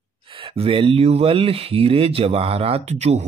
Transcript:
Valuable हीरे जवाहरात जो।